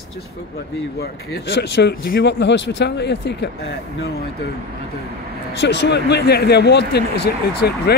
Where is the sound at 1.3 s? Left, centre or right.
Left.